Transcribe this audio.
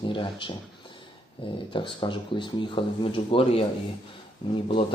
Речі. Так скажу, колись ми їхали в Меджугор'я, і мені було